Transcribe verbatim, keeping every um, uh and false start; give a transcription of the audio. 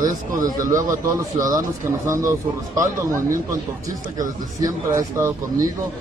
Agradezco desde luego a todos los ciudadanos que nos han dado su respaldo, al movimiento antorchista que desde siempre ha estado conmigo.